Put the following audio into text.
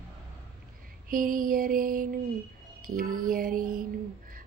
ಹಿರಿಯರೇನು ಕಿರಿಯರೇನು.